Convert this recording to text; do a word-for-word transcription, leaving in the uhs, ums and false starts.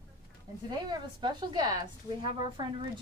And today we have a special guest. We have our friend Regina.